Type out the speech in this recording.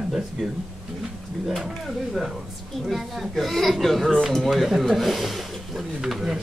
That's good. Do that one. Yeah, do that one. Speed that up. She's got her own way of doing that one. What do you do there?